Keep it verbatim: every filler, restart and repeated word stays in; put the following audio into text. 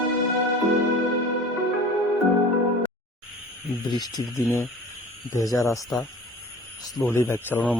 বৃষ্টির দিনে ভেজা রাস্তা, স্লোলি বাইক চালানো।